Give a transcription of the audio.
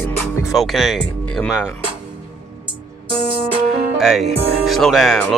Big 4 Kane, am I? Hey, slow down.